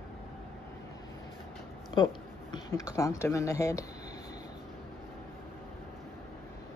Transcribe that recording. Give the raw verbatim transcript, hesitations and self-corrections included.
Oh, I clonked him in the head.